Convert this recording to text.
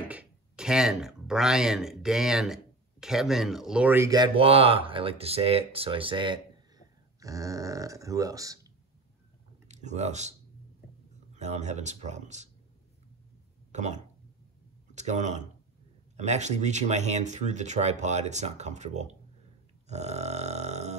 Ken, Brian, Dan, Kevin, Lori Gadbois. I like to say it, so I say it. Who else? Who else? Now I'm having some problems. Come on. What's going on? I'm actually reaching my hand through the tripod. It's not comfortable.